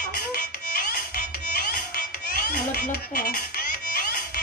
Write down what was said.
Malaglag ka.